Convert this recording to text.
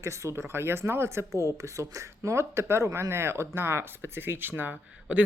Судорога. Я знала це по опису. Ну от тепер у мене один.